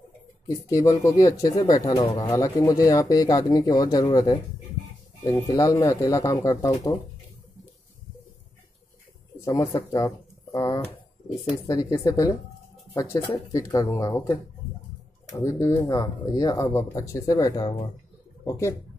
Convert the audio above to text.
इस केबल को भी अच्छे से बैठाना होगा। हालांकि मुझे यहाँ पे एक आदमी की और ज़रूरत है, लेकिन फ़िलहाल मैं अकेला काम करता हूँ तो समझ सकते हो आप। इसे इस तरीके से पहले अच्छे से फिट कर दूँगा। ओके, अभी भी हाँ ये अब अच्छे से बैठा हुआ। ओके।